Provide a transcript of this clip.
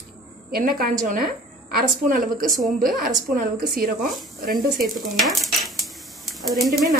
எண்ணெய் காஞ்சோன்னே அரை ஸ்பூன் அளவுக்கு சோம்பு, அரை ஸ்பூன் அளவுக்கு சீரகம் ரெண்டும் சேர்த்துக்கோங்க. அது ரெண்டுமே.